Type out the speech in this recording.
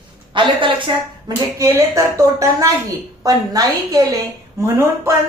आलं का लक्षात? म्हणजे केले तर तोटा नाही, पण नाही केले म्हणून पण.